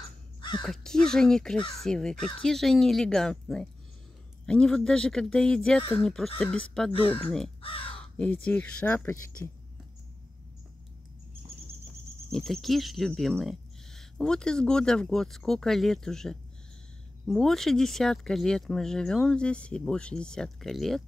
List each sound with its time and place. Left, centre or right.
0.4 s crow: centre
0.7 s speech: centre
6.9 s speech: left
7.2 s speech: centre
7.6 s crow: left
8.2 s speech: centre
12.3 s speech: centre